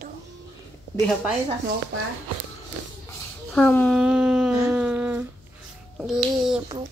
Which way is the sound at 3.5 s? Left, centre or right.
Centre.